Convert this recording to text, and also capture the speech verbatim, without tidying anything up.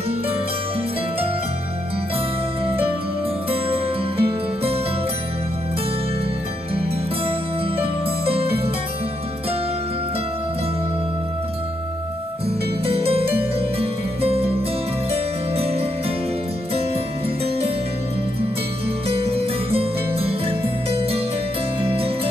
(no speech)